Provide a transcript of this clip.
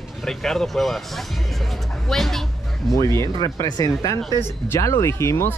Ricardo Cuevas. Wendy. Muy bien, representantes, ya lo dijimos.